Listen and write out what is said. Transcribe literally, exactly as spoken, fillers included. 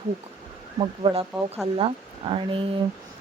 भूक. मग वडापाव खाल्ला आणि.